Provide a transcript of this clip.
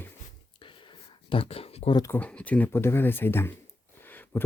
Так, коротко ціни подивилися, йдемо.